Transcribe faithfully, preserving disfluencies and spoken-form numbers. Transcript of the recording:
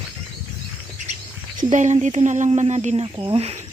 So dahil nandito na lang man na din ako.